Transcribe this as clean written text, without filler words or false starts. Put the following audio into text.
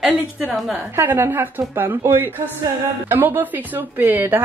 Jeg likte denne. Her er den her toppen. Oi, hva søren? Jeg må bare fikse opp i det.